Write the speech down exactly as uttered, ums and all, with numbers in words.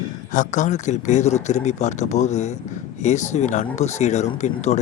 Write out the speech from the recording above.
அக்காலத்தில் பேதுரு திரும்பி பார்த்தபோது இயேசுவின் அன்பு சீடரும் பின்தொடர்.